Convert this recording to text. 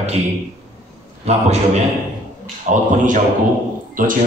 Na poziomie, a od poniedziałku do